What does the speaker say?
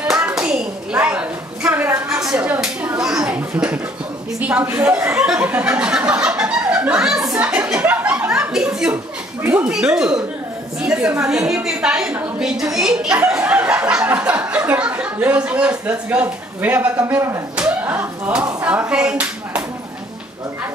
Acting, light, camera, action. Stop. Mas! Not video. No. Picture. Ngingiti tayo, naka-video eh. Yes, let's go. We have a cameraman. Okay.